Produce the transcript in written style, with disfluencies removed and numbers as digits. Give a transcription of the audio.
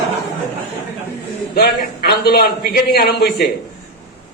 ধরেন আন্দোলন পিকেটিং আরম্ভ হয়েছে।